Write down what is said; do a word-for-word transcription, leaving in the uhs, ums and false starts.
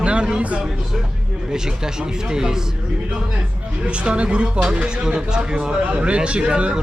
Neredeyiz? Beşiktaş İf'teyiz. Üç tane grup var. Üç grup çıkıyor. Red çıktı.